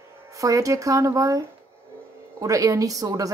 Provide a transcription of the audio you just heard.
Feiert ihr Karneval? Oder eher nicht so? Oder